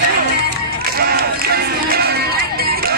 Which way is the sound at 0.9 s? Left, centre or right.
Right.